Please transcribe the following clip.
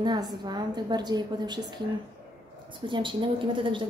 Nazwa, tak bardziej po tym wszystkim, co powiedziałam się nauki, to także tak.